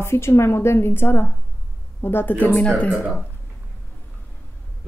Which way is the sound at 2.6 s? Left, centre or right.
Centre.